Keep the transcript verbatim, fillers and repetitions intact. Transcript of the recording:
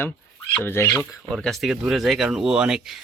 তবে যাই হোক, ওর কাছ থেকে দূরে যাই, কারণ ও অনেক।